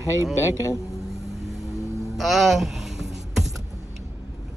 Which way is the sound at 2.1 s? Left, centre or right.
Centre.